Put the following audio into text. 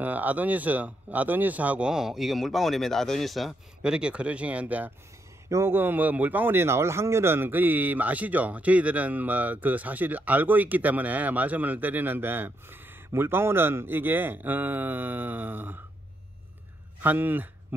아도니스하고 이게 물방울입니다. 아도니스 이렇게 크로싱 했는데 요거 뭐 물방울이 나올 확률은 거의 아시죠? 저희들은 뭐 그 사실 알고 있기 때문에 말씀을 드리는데, 물방울은 이게 한